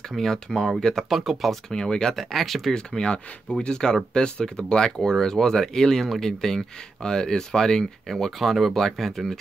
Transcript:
Coming out tomorrow. We got the Funko Pops coming out. We got the action figures coming out. But we just got our best look at the Black Order, as well as that alien looking thing is fighting in Wakanda with Black Panther in the